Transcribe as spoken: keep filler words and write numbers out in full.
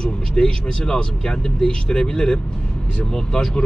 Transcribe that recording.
Bozulmuş, değişmesi lazım. Kendim değiştirebilirim. Bizim montaj grubu.